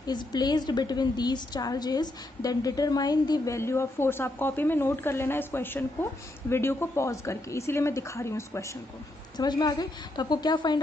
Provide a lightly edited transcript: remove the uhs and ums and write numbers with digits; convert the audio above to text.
Is placed between these charges, then determine the value of force. आप copy में note कर लेना इस क्वेश्चन को, वीडियो को पॉज करके, इसीलिए मैं दिखा रही हूँ इस क्वेश्चन को। समझ में आ गई? तो आपको क्या फाइंड